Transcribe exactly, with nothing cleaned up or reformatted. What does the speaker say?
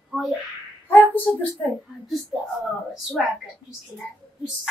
Hooyo. Hooyo kusoo dirtay. Justa oo suwacka justa jus.